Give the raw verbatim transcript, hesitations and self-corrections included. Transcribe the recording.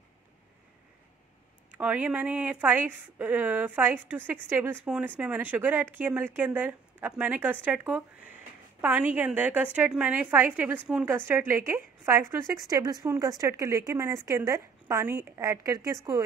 और ये मैंने five five to six tablespoon इसमें मैंने शुगर ऐड किया मिल्क के अंदर। अब मैंने कस्टर्ड को पानी के अंदर, कस्टर्ड मैंने five table spoon custard लेके five to six tablespoon custard के लेके मैंने इसके अंदर पानी ऐड करके इसको।